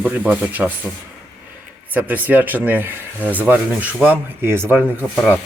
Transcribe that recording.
Беруть багато часу. Це присвячене зварювальним швам і зварювальних апаратам.